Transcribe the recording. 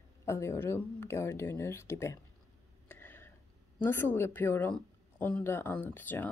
Alıyorum gördüğünüz gibi. Nasıl yapıyorum onu da anlatacağım.